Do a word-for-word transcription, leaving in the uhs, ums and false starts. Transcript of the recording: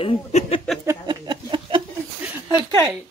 Okay.